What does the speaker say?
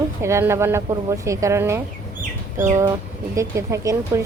রান্না বান্না করব সেই কারণে। তো দেখতে থাকেন।